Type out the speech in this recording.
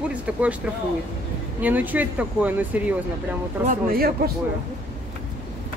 Курит, такое штрафует. Не, ну что это такое? Ну серьезно, прям вот Ладно, я пошла.